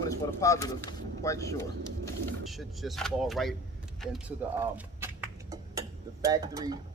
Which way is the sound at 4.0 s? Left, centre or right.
Centre.